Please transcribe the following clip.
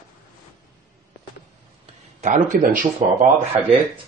تعالوا كده نشوف مع بعض حاجات.